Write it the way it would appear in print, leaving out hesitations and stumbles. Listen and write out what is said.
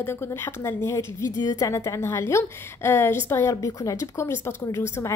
نكونوا لحقنا لنهاية الفيديو تاعنا تاع نهار اليوم. J'espère يا ربي يكون عجبكم، j'espère تكونوا جوزتوا.